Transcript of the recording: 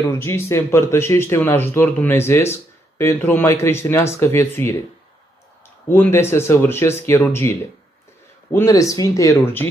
Ierurgii se împărtășește un ajutor dumnezeiesc pentru o mai creștinească viețuire. Unde se săvârșesc ierurgiile? Unele sfinte ierurgii